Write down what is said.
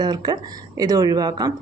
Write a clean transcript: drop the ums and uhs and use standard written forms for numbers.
ഇത് ഒഴിവാക്കാം.